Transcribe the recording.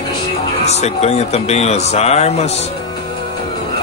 Você ganha também as armas.